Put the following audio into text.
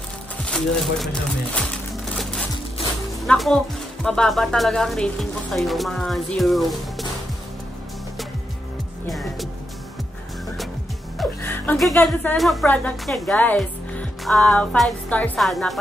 I-report mo siya mamaya. Nako, mababa talaga ang rating ko sa'yo. Mga 0. Yan. Ang gaganda sana ng product niya, guys. 5 star sana.